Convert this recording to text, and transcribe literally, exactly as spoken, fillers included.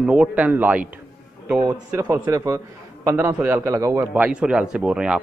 Note ten light तो सिर्फ और सिर्फ पंद्रह सौ रियाल का लगा हुआ है, बाईस सौ रियाल से बोल रहे हैं आप।